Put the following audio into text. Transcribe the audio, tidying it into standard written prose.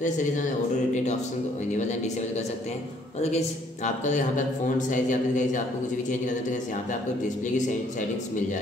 तो इस तरीके से auto rotate option को enable and disable कर सकते हैं। और गाइस आपका यहाँ पर फ़ॉन्ट साइज या फिर गाइस आपको कुछ भी चेंज करना है तो गाइस यहाँ पे आपको डिस्प्ले की सेटिंग्स मिल जाए।